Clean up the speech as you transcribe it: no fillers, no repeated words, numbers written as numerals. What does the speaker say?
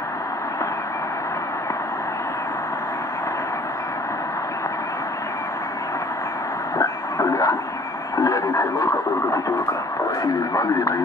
Леонид Семерка, Ольга Пятерка, Василий Знак, Зинаида.